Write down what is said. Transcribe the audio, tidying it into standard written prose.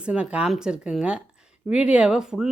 நான் காமிச்சிருக்கேங்க. வீடியோவை ஃபுல்.